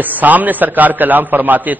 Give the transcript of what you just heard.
सामने सरकार कलाम फरमाते।